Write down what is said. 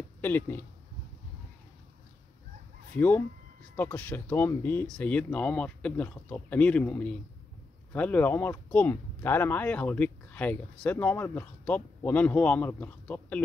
الاثنين. في يوم التقى الشيطان بسيدنا عمر بن الخطاب أمير المؤمنين، فقال له يا عمر قم تعالى معايا هوريك حاجة. فسيدنا عمر بن الخطاب، ومن هو عمر بن الخطاب؟ قال له.